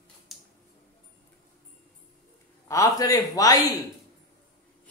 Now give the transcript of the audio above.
After a while.